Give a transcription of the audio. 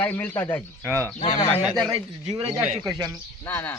મિલતા જાજો. હા, એમ ના નજર રહી જીવ રહી જાય, શું કરશે અમે? ના ના.